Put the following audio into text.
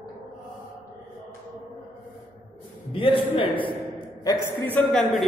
Dear students, excretion can be